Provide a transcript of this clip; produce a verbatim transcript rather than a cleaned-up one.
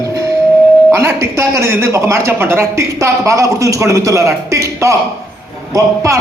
అన్న, tick talk అనేది ఎందుకు? ఒక మాట చెప్పమంటారా? టిక్ టాక్ బాగా గుర్తుంచుకోండి మిత్రులారా. టిక్ టాక్ గొప్ప.